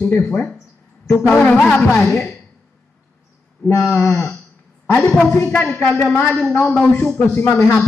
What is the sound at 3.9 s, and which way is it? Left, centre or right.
Speech, left.